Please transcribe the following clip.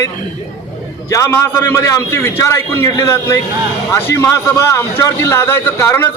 ज्या महासभेमध्ये आमचे विचार ऐकून घेतले जात नाहीत, अशी महासभा आमच्यावरती लादायचं कारणच.